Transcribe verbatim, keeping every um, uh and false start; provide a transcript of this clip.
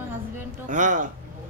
হাজবেন্ডও। হ্যাঁ।